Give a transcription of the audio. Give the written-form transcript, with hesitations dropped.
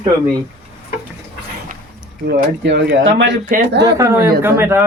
Tommy. તમારી face દેખાડો એમ comment આવે.